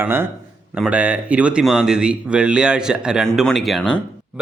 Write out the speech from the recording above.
ആണ്. നമ്മുടെ 23-ാം തീയതി വെള്ളിയാഴ്ച 2 മണിക്കാണ്.